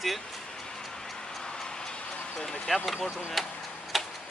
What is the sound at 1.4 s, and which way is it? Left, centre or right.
Tick-tock, left.